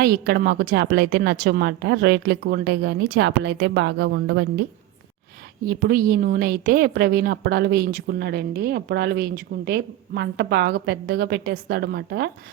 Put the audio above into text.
ఇక్కడ మాకు చేపలు అయితే నచ్చమాట, రేట్లు ఎక్కువ ఉంటాయి కానీ చేపలు అయితే బాగా ఉండవండి. ఇప్పుడు ఈ నూనె అయితే ప్రవీణ్ అప్పడాలు వేయించుకున్నాడండి. అప్పడాలు వేయించుకుంటే మంట బాగా పెద్దగా పెట్టేస్తాడనమాట.